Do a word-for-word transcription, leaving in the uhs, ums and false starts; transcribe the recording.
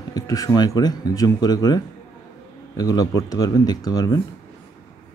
একটু সময় করে জুম করে করে এগুলো পড়তে পারবেন, দেখতে পারবেন।